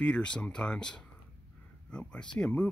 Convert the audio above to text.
Feeder sometimes. Oh, I see him move.